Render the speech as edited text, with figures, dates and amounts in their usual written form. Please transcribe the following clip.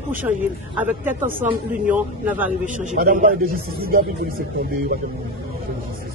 Pou chanje l. Avèk tèt ansanm, linyon, n ava rive chanje peyi a. Madam, ou pale de jistis, wi, gen anpil polisye ki tonbe, yo pa janm jwenn jistis.